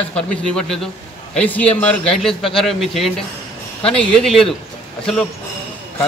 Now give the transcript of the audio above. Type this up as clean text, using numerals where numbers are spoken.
Permission ఇవ్వట్లేదు. ICMR guidelines ప్రకారం మీరు చేయండి, కానీ ఏది లేదు అసలు.